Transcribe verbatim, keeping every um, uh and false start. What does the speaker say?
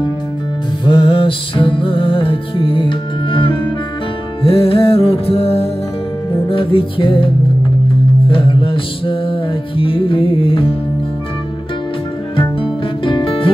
Βασανάκι, έρωτα μοναδικέ μου, θαλασσάκι.